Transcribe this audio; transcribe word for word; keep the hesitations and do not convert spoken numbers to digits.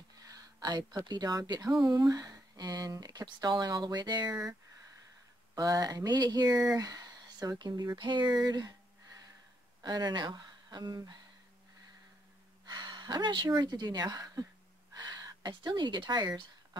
I puppy dogged it home and it kept stalling all the way there, but I made it here so it can be repaired. I don't know. I'm I'm not sure what to do now. I still need to get tires.